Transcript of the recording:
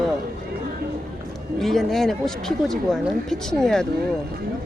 1년 내내 꽃이 피고 지고 하는 페치니아도.